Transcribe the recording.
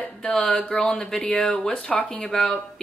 The girl in the video was talking about.